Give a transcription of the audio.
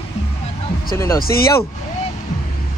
Chilling though. CEO.